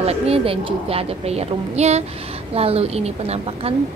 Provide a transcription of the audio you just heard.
Toiletnya dan juga ada prayer roomnya. Lalu ini penampakan.